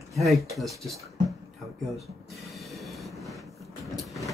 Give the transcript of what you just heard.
Hey, that's just how it goes.